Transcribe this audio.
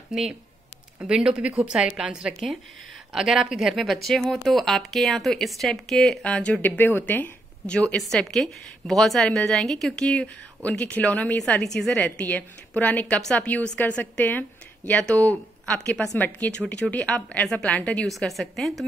अपने विंडो पे भी खूब सारे प्लांट्स रखे हैं। अगर आपके घर में बच्चे हों तो आपके यहाँ तो इस टाइप के जो डिब्बे होते हैं, जो इस टाइप के बहुत सारे मिल जाएंगे, क्योंकि उनके खिलौनों में ये सारी चीज़ें रहती है। पुराने कप्स आप यूज़ कर सकते हैं, या तो आपके पास मटकी छोटी छोटी, आप as a planter use कर सकते हैं। तो।